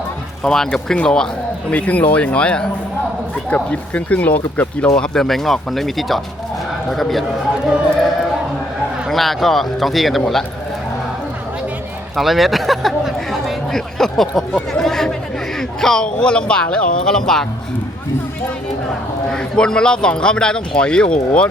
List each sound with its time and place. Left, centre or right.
0.4 s a man's voice: centre
4.9 s speech: centre
9.0 s speech: centre
12.1 s a man's voice: centre
19.3 s a man's voice: centre